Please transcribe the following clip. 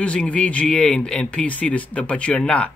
Using VGA and PC, but you're not.